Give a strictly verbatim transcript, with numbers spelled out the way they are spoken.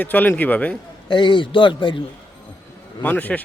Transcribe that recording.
চলেন কিভাবে? এই দশ বাইশ। মানুষের।